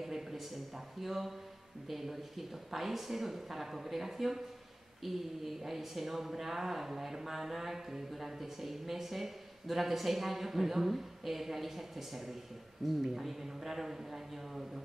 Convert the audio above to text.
Representación de los distintos países donde está la congregación, y ahí se nombra a la hermana que durante 6 meses, durante 6 años, perdón, realiza este servicio. Bien. A mí me nombraron en el año